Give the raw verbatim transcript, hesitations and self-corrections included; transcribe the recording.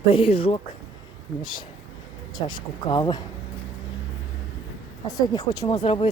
Пиріжок, ніж чашку кави. А сьогодні хочемо зробити.